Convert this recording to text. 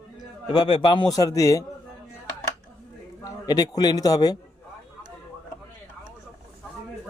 এভাবে বাম মোছার দিয়ে এটি খুলে নিতে হবে।